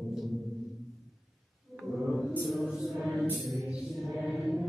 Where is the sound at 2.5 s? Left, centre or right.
Centre.